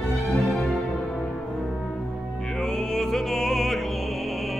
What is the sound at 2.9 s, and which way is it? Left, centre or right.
Music, centre.